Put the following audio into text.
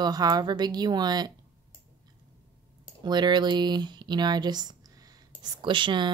However big you want. Literally, you know, I just squish them.